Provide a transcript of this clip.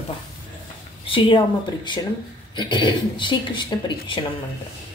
ಶ್ರೀರಾಮ ಪರೀಕ್ಷಣಂ, ಶ್ರೀಕೃಷ್ಣ ಪರೀಕ್ಷಣಂ ಅಂತ.